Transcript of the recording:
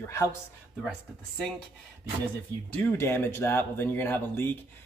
Your house, the rest of the sink, because if you do damage that, well, then you're gonna have a leak.